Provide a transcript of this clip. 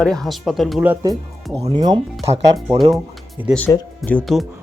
হাসপাতালগুলোতে অনিয়ম থাকার পরেও এদেশের যেহেতু